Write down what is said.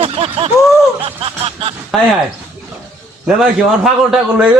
High high, জামাই কি আমার পাগল টাগল হয়ে।